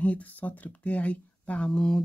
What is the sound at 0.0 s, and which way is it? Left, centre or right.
Speech, left.